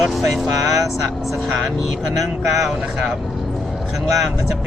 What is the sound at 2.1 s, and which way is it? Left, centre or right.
Speech, centre.